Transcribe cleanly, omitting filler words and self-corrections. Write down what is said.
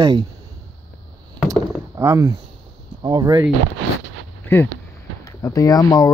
Hey, I'm already, I think I'm already.